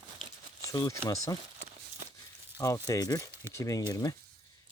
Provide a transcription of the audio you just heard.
Su uçmasın. 6 Eylül 2020.